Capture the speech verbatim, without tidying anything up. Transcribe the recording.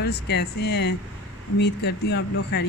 कैसे हैं? उम्मीद करती हूँ आप लोग खैरियत।